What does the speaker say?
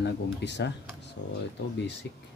Nag-umpisa. So ito basic.